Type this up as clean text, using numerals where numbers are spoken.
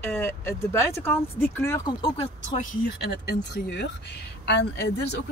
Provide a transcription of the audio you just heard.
De buitenkant, die kleur komt ook weer terug hier in het interieur. En dit is ook weer.